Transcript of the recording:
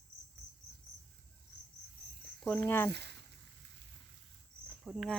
ผลงาน ผลงา